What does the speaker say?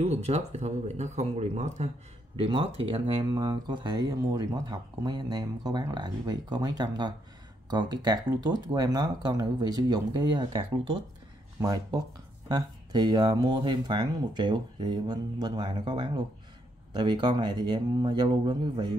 Thùng xốp thì thôi quý vị, nó không remote ha. Remote thì anh em có thể mua remote học của mấy anh em có bán lại quý vị, có mấy trăm thôi. Còn cái card Bluetooth của em nó, con này quý vị sử dụng cái card Bluetooth mời box ha, thì mua thêm khoảng 1 triệu thì bên ngoài nó có bán luôn. Tại vì con này thì em giao lưu đến quý vị.